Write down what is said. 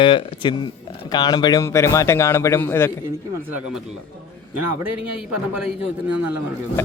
കാണുമ്പോഴും പെരുമാറ്റം കാണുമ്പോഴും ഇതൊക്കെ എനിക്ക് മനസ്സിലാക്കാൻ പറ്റില്ല. ഞാൻ അവിടെ ഇറങ്ങിയാൽ ഈ പറഞ്ഞ പോലെ ഈ ചോദ്യത്തിന് ഞാൻ നല്ല മറുപടി.